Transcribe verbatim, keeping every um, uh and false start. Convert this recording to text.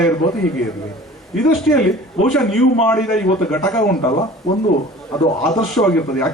ಇರ್ಬೋದು, ಹೀಗೆ ಇರಲಿ. ಈ ದೃಷ್ಟಿಯಲ್ಲಿ ಬಹುಶಃ ನೀವು ಮಾಡಿದ ಇವತ್ತು ಘಟಕ ಉಂಟಲ್ಲ ಒಂದು, ಅದು ಆದರ್ಶವಾಗಿರ್ತದೆ. ಯಾಕೆ?